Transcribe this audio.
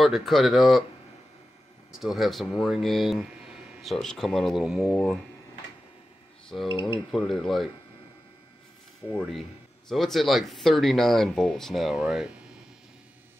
Start to cut it up. Still have some ringing. Starts to come out a little more. So let me put it at like 40. So it's at like 39 volts now, right?